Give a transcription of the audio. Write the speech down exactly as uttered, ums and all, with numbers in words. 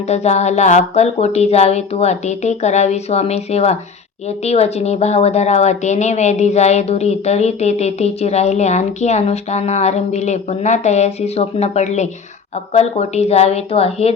जाहला. अक्कलकोटी जावे तुवा, तेथे करावी स्वामी सेवा. यती वचनी भाव धरावा, तेणे व्याधी जाये दुरी. तरी ते तेथेची राहिले. आणखी अनुष्ठान आरंभिले. पुन्हा तयासी स्वप्न पडले, अक्कलकोटी जावे तुवा. हे.